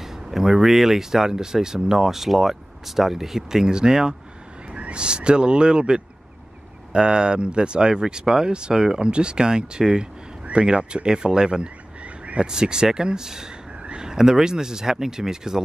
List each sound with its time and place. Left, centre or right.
0.0 s speech: centre